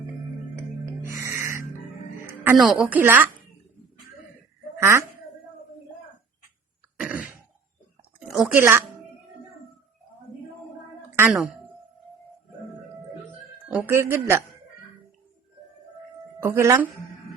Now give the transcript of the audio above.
Ano, okay la? Ha? Okay la? Ano? Okay gud la. Okay lang?